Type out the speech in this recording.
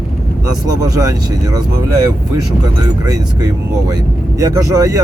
На Слобожанщині розмовляє вишуканою українською мовою. Я кажу, а я